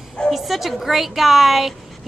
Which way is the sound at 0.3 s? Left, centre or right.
Centre.